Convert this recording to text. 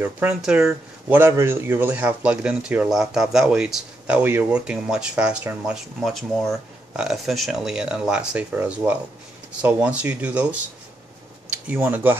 Your printer, whatever you really have plugged into your laptop. That way you're working much faster and much, much more efficiently and a lot safer as well. So once you do those, you want to go